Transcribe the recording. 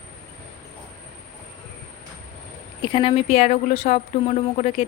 এখানে আমি পেয়ারাগুলো সব ডুমো ডুমো করে কেটে।